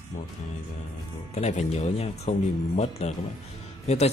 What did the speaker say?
1 2 3 4. Cái này phải nhớ nha, không thì mất là các bạn. Người ta.